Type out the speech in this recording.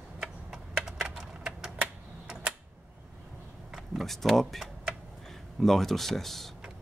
Dá stop. Vamos dar o retrocesso.